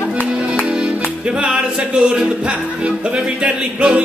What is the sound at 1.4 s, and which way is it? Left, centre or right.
Music, right.